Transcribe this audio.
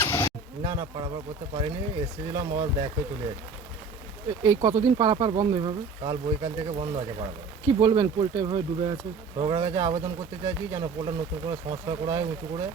না না, পারাপার করতে পারিনি, এসেছিলাম, আবার ব্যাক হয়ে চলে যাচ্ছি। এই কতদিন পারাপার বন্ধ এভাবে? কাল বৈকাল থেকে বন্ধ আছে পারাপার। কি বলবেন, পোলটা এভাবে ডুবে আছে? সরকারের কাছে আবেদন করতে চাইছি যেন পোলটা নতুন করে সংস্কার করা হয়, উঁচু করে।